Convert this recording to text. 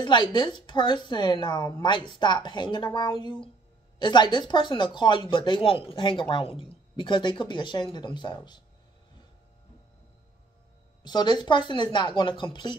It's like this person might stop hanging around you. It's like this person will call you, but they won't hang around with you because they could be ashamed of themselves. So this person is not going to complete.